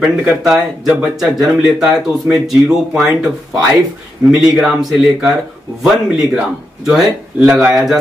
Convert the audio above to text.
Depend करता है। जब बच्चा जन्म लेता है तो उसमें 0.5 मिलीग्राम से लेकर 1 मिलीग्राम जो है लगाया जा।